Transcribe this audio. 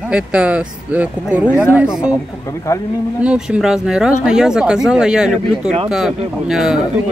Это кукурузный суп. Ну, в общем, разные-разные. Я заказала, я люблю только